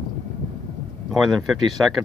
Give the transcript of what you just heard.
More than 50 seconds.